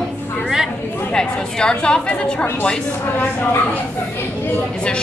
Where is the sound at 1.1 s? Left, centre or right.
Centre.